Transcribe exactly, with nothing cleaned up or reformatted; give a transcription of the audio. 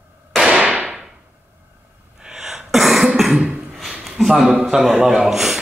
Saanko sanoa laulaa?